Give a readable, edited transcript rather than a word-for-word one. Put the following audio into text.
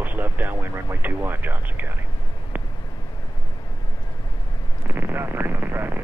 Left downwind runway 21, Johnson County. South Reno traffic.